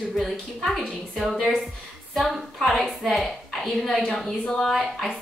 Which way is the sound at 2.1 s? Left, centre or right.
Centre.